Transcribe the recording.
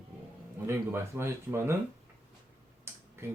원장님도 말씀하셨지만은.